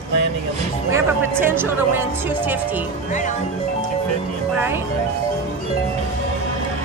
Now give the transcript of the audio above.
Landing at least We have a potential to win 250. Right on. 250. Right? Nice.